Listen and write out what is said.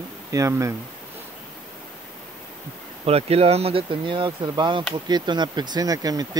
Y amén. Por aquí lo hemos detenido a observar un poquito una piscina que mi tío.